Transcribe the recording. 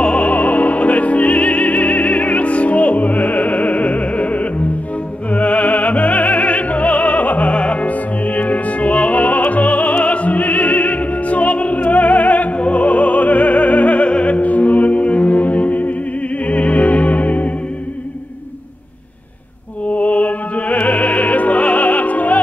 They feel so well. There may perhaps in such a scene some recollection be of days that